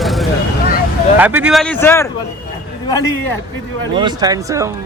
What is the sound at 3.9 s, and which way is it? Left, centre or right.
Speech, centre.